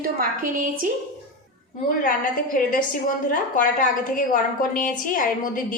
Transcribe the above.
তো মাখিয়ে নিয়েছি। মূল রান্নাতে ফেরত এসেছি বন্ধুরা। কড়াটা আগে থেকে গরম করে নিয়েছি আর এর মধ্যে দিয়ে